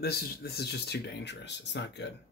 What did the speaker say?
This is just too dangerous. It's not good.